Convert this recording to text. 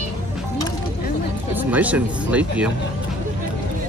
It's nice and flaky.